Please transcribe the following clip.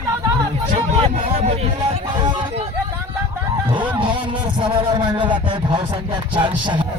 दोन धावा घेतलेल्या आहेत. दोन धावांवर समाधान मानलं जात आहे. धावसंख्या 40.